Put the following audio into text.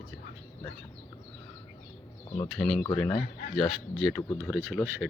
দেখেন, কোনো থিনিং করি নাই, জাস্ট যেটুকু ধরেছিল।